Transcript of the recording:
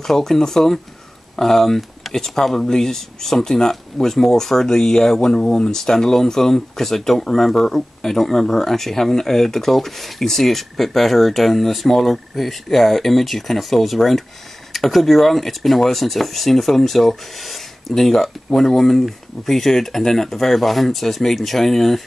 Cloak in the film. It's probably something that was more for the Wonder Woman standalone film, because I don't remember her actually having the cloak. You can see it a bit better down the smaller image. It kind of flows around. I could be wrong. It's been a while since I've seen the film. So then you got Wonder Woman repeated, and then at the very bottom it says Made in China.